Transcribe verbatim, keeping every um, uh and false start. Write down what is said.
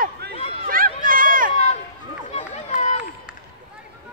Zakken!